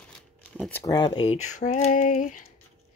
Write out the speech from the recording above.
Let's grab a tray.